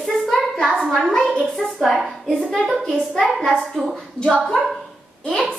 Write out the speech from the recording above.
X square plus 1 by x square is equal to k square plus 2 যখন x।